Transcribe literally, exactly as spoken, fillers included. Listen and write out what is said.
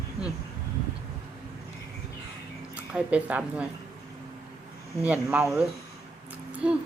อืม ไข่เป็ดสามหน่วย เนียนเมาเลย